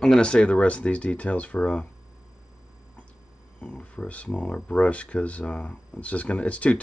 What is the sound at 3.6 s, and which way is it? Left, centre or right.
Speech, centre.